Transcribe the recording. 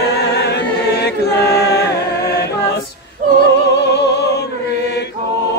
Let us home recall.